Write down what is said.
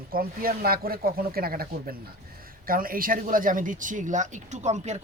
Compare না করে কখনো কেনাকাটা করবেন না, কারণ এই শাড়িগুলো যে আমি দিচ্ছি এগুলা একটু কম্পেয়ার।